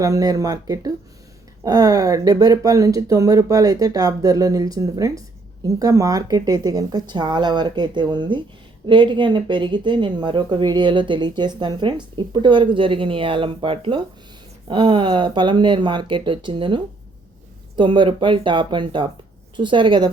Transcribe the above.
Palamaner market 70 రూపాయల నుంచి 90 రూపాయలు అయితే టాప్ ధరలో నిలిచింది ఫ్రెండ్స్. ఇంకా మార్కెట్ అయితే కనుక చాలా వరకు అయితే ఉంది. రేటు కానీ పెరిగితే నేను మరొక వీడియోలో తెలియజేస్తాను ఫ్రెండ్స్. ఇప్పటి వరకు జరిగిన ఏలంపాట్లో పలమనేరు మార్కెట్ వచ్చిందను 90 రూపాయలు top and top. చూసారు కదా.